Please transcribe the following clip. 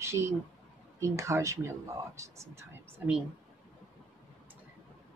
She encouraged me a lot sometimes. I mean,